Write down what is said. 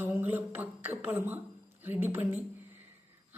அவங்கள பக்கபலமாக ரெடி பண்ணி.